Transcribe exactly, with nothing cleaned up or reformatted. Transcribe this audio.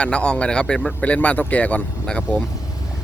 านน้าอองกันนะครับไปไปเล่นบ้านเท่าแก่ก่อนนะครับผม